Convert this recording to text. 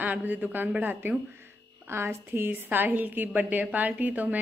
8 बजे दुकान बढ़ाती हूँ। आज थी साहिल की बर्थडे पार्टी, तो मैं।